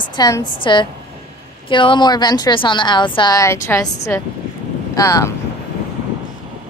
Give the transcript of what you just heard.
Tends to get a little more adventurous on the outside, tries to